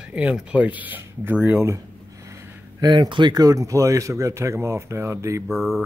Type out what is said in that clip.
End plates drilled and clecoed in place. I've got to take them off now, deburr.